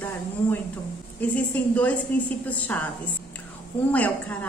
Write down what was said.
Muito, existem dois princípios chaves. Um é o caráter.